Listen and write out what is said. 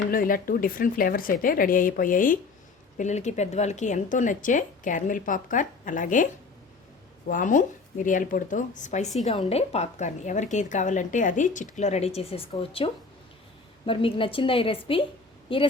ఇలా 2 different flavours అయితే ready అయిపోయాయి. పిల్లలకి పెద్దవాళ్ళకి ఎంతో నచ్చే క్యారమెల్ పాప్కార్న్, అలాగే వాము మిరియాల పొడితో స్పైసీగా ఉండే పాప్కార్న్. ఎవరికి ఏది కావాలంటే అది చిటికలో రెడీ చేసేసుకోవచ్చు. మరి మీకు నచ్చిందా ఈ రెసిపీ? ఈ